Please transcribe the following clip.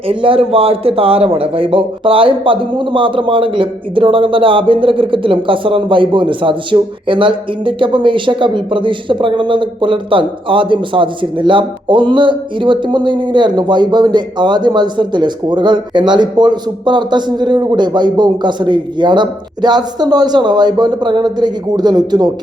എല്ലാവരും വാഴ്ത്തിയ താരമാണ് വൈഭവ്. പ്രായം 13 മാത്രമാണെങ്കിലും ഇതിനോടകം തന്നെ ആഭ്യന്തര ക്രിക്കറ്റിലും കസറാൻ വൈഭവിന് സാധിച്ചു. എന്നാൽ ഇന്ത്യക്കൊപ്പം ഏഷ്യ കപ്പിൽ പ്രതീക്ഷിച്ച പ്രകടനം പുലർത്താൻ ആദ്യം സാധിച്ചിരുന്നില്ല. 1-23 ഇന്നിങ്ങിനായിരുന്നു വൈഭവിന്റെ ആദ്യ മത്സരത്തിലെ സ്കോറുകൾ. എന്നാൽ ഇപ്പോൾ സൂപ്പർ അർദ്ധ സെഞ്ചുറിയോടുകൂടി വൈഭവും കസറിയിരിക്കുകയാണ്. രാജസ്ഥാൻ റോയൽസാണ് വൈഭവിന്റെ പ്രകടനത്തിലേക്ക് കൂടുതൽ ഉറ്റുനോക്കി.